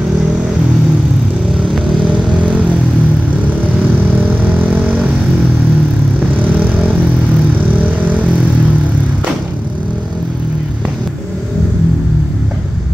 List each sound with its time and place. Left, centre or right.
2.0 s vehicle: centre